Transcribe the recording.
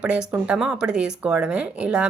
వేసుకుంటామో అప్పుడు తీసుకోవడమే. ఇలా.